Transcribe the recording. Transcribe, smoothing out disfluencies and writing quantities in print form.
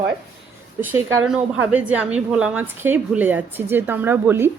হয়, তো সেই কারণে ও ভাবে যে আমি ভোলা মাছ খেয়েই ভুলে যাচ্ছি, যেহেতু আমরা বলি।